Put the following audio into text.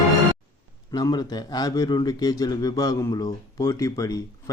నమ్రత 52 కేజీల విభాగంలో పోటీపడి.